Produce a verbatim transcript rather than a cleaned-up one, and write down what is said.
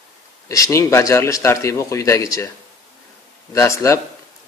Ishning bajarilish tartibi quyidagicha. Dastlab.